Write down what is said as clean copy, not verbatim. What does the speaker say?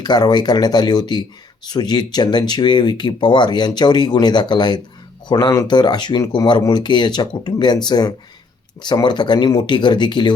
कारवाई करण्यात आली होती. सुजित चंदनशिवे, विकी पवार यांच्यावरही गुन्हे दाखल आहेत. खुनानंतर अश्विन कुमार मुळके याच्या कुटुंबियांसह समर्थकांनी मोठी गर्दी केली.